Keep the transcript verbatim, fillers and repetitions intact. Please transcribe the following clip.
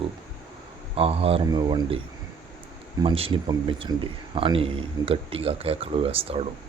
ఆహారం ఇవ్వండి, మనిషిని పంపించండి అని గట్టిగా కేకలు వేస్తాడు.